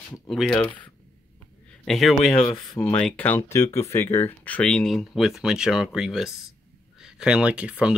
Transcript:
And here we have my Count Dooku figure training with my General Grievous. Kind of like from